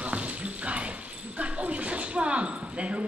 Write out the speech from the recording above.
You got it. You got it. Oh, you're so strong. Let her.